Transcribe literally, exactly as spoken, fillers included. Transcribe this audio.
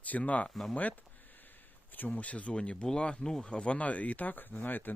Ціна на мед в цьому сезоні була, ну, вона і так, знаєте,